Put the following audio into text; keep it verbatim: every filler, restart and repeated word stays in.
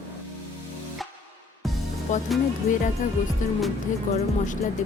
প্রথমে ধুয়ে রাখা গোস্তর মধ্যে গরম মশলা দেব।